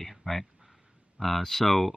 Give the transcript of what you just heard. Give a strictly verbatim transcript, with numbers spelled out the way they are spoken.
Right? Uh, so.